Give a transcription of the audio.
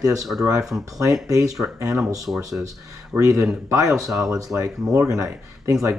This are derived from plant-based or animal sources, or even biosolids like Milorganite, things like